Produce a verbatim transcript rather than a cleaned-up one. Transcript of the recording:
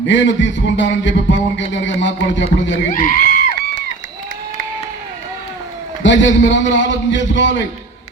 నేను తీసుకుంటానని చెప్పి పవన్ కళ్యాణ్ గారు నాకు కూడా చెప్పడం జరిగింది. దయచేసి మీరందరూ ఆలోచన చేసుకోవాలి.